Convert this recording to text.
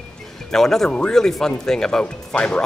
Now, another really fun thing about fiber